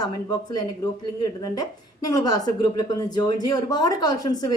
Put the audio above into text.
Comment ബോക്സിൽ എന്റെ group link ഇടുന്നുണ്ട്. നിങ്ങൾ വാട്സപ്പ് ഗ്രൂപ്പിലൊക്കെ ഒന്ന് ജോയിൻ ചെയ്യുക. ഒരുപാട് കളക്ഷൻസ്.